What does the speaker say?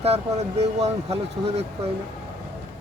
তারপরে দেখবো আমি ভালো চোখে দেখতে পাই না।